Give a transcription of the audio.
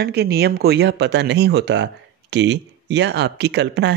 के नियम को यह पता नहीं होता कि यह आपकी कल्पना।